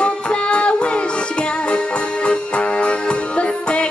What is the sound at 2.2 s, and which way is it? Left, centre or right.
Music, left.